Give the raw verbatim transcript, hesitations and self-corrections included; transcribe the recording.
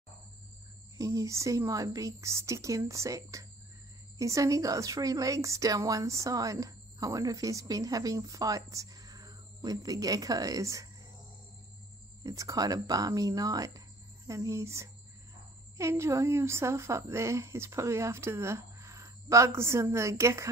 Can you see my big stick insect? He's only got three legs down one side. I wonder if he's been having fights with the geckos. It's quite a balmy night and he's enjoying himself up there. He's probably after the bugs and the geckos.